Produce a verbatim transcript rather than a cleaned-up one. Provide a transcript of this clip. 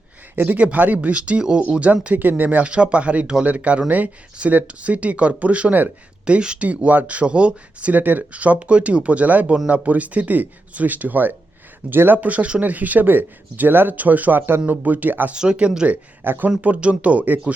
এদিকে ভারী বৃষ্টি ও উজান থেকে নেমে আসা পাহাড়ি ঢলের কারণে সিলেট সিটি কর্পোরেশনের তেইশটি ওয়ার্ড সহ সিলেটের সবকয়টি উপজেলায় বন্যা পরিস্থিতি সৃষ্টি হয়। জেলা প্রশাসনের হিসেবে জেলার ছয়শো আটানব্বইটি আশ্রয়কেন্দ্রে এখন পর্যন্ত একুশ।